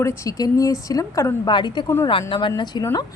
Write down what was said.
করে চিকেন নিয়ে এসেছিলাম, কারণ বাড়িতে কোনো রান্নাবান্না ছিল না।